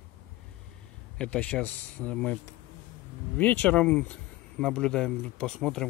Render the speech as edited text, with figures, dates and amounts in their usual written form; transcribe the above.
Это сейчас мы вечером наблюдаем, посмотрим.